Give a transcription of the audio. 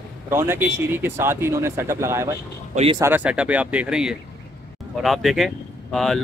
रौनक शीरी के साथ ही इन्होंने सेटअप लगाया हुआ है और ये सारा सेटअप है, आप देख रहे हैं ये। और आप देखें।